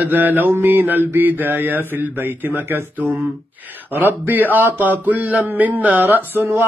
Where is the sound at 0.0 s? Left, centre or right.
Right.